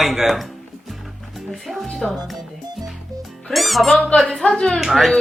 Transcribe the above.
인가요? 아니, 생각지도 않았는데. 그래, 가방까지 사줄 그.